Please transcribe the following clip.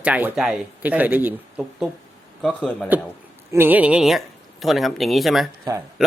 ใจ หัวใจ ที่เคยได้ยิน ตุ๊บตุ๊บก็เคยมาแล้ว อย่างเงี้ยอย่างเงี้ยอย่างเงี้ยโทษนะครับ อย่างนี้ใช่ไหม ใช่